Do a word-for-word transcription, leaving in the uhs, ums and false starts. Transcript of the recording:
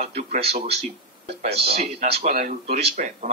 Al più presto possibile. Rispetto, sì, una squadra di tutto rispetto.